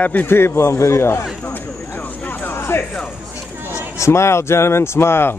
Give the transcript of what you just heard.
Happy people on video. Smile, gentlemen, smile.